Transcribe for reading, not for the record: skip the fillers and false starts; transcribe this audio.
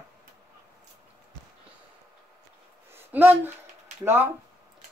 Men là.